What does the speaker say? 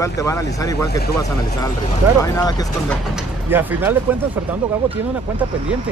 Te va a analizar igual que tú vas a analizar al rival. Claro. No hay nada que esconder. Y al final de cuentas, Fernando Gago tiene una cuenta pendiente.